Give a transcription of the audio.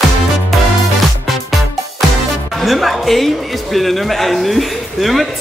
Nummer 1 is binnen, nummer 1 nu. Nummer